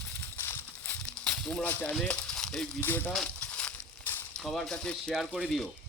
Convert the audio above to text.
তোমরা চাইলে এই ভিডিওটা সবার কাছে শেয়ার করে দিও।